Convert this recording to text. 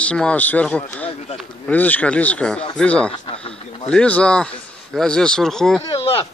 Снимаю сверху. Лизочка, Лизка, Лиза, Лиза, я здесь сверху.